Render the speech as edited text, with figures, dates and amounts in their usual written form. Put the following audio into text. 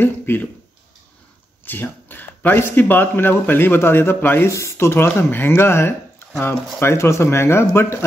P low. जी हाँ, price की बात मैंने आपको पहले ही बता दिया था। प्राइस तो थोड़ा सा महंगा है, प्राइस थोड़ा सा महंगा है, बट।